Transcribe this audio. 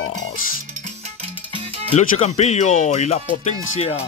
Lucho Campillo y la potencia.